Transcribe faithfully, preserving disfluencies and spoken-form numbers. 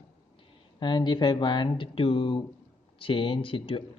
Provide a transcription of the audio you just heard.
And if I want to change it to